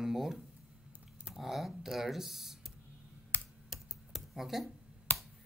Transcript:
More others. Okay.